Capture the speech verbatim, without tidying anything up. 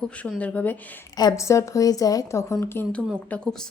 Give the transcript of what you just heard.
খুব সুন্দরভাবে অ্যাবজর্ব হয়ে যায়, তখন কিন্তু মুখটা খুব।